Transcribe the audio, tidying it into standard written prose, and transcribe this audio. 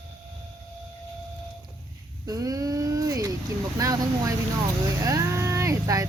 เอ้ย กินบักนาวทั้งหน่วยพี่น้องเอ้ยเอ้ยตาย.